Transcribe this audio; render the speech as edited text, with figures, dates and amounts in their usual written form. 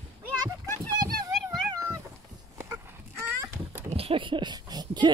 We have to cut it. Get.